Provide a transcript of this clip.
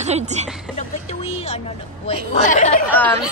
The victory, another wait, what?